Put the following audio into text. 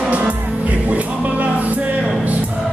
If we humble ourselves.